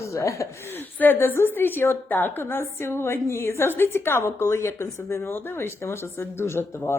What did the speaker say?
Все, до зустрічі. От так у нас сьогодні. Завжди цікаво, коли є Константин Володимирович, тому що це дуже творчо.